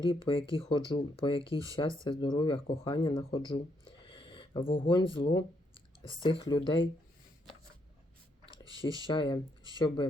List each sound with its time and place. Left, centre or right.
0.1 s speech: centre
8.6 s a sound: centre
9.0 s speech: centre